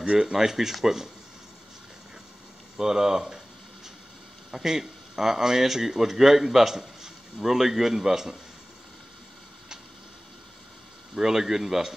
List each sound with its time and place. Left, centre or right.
0.2 s a man's voice: centre
2.8 s speech: centre
4.6 s a man's voice: centre
11.1 s a man's voice: centre